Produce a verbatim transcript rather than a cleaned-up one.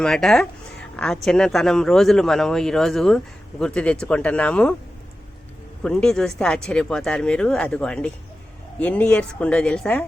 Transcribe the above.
అనమాట. ఆ చిన్నతనం రోజులు మనము ఈరోజు గుర్తు తెచ్చుకుంటున్నాము. కుండీ చూస్తే ఆశ్చర్యపోతారు మీరు. అదిగోండి, ఎన్ని ఇయర్స్ కుండో తెలుసా?